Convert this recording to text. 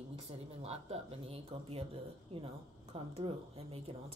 Weeks that he been locked up, and he ain't gonna be able to, you know, come through and make it on.